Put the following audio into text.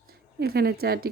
এখানে চারটি।